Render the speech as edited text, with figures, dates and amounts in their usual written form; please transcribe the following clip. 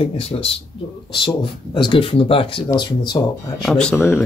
I think this looks sort of as good from the back as it does from the top, actually. Absolutely.